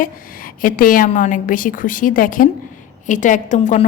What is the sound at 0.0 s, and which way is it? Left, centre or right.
A woman's voice, left.